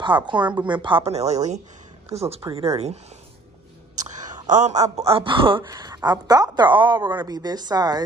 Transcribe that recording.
Popcorn. We've been popping it lately. This looks pretty dirty. I thought they all were going to be this size.